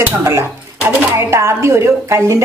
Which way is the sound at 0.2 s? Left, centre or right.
Right.